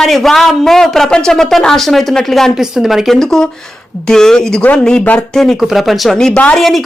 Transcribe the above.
వామ్మో ప్రపంచం మొత్తం నాశనం అవుతున్నట్లుగా అనిపిస్తుంది మనకి. ఎందుకు? ఇదిగో నీ భర్తే నీకు ప్రపంచం, నీ భార్య నీకు.